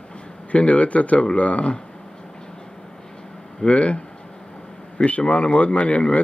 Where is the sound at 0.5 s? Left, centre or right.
Left.